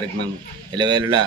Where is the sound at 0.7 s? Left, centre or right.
Centre.